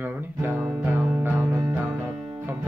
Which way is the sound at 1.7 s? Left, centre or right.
Right.